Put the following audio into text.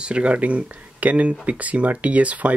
Regarding Canon Pixma TS5